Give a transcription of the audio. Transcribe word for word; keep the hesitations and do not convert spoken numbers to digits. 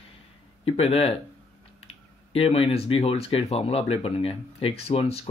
இப்போ இதை a minus b whole square formula apply பண்ணுங்கள். X one.